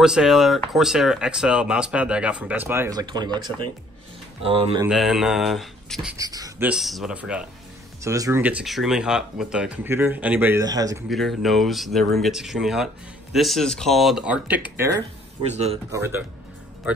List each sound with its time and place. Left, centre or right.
0.0 s speech: centre; by 4.8 s right
4.8 s speech: centre
6.1 s speech: centre
11.1 s speech: centre
15.4 s speech: right
15.9 s speech: centre